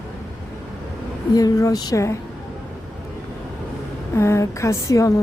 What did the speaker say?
Yves Rocher, Casio'nun.